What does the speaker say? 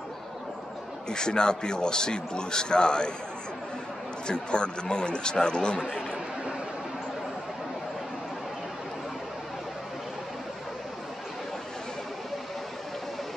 You should not be able to see blue sky through part of the moon that's not illuminated.